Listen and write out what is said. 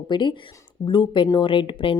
ಹೋಗಬೇಡಿ. Blue pen, red pen.